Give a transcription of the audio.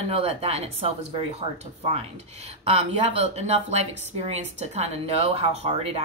Know that that in itself is very hard to find. You have enough life experience to kind of know how hard it